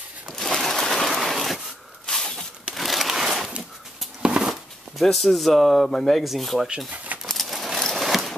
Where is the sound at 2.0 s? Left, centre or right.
Centre.